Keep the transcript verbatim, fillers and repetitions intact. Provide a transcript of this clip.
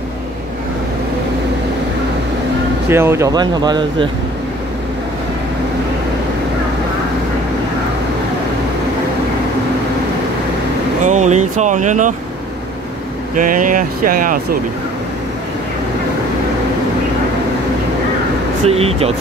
七点五九分，从八六四。五零超往前头，这个下压速率是一九。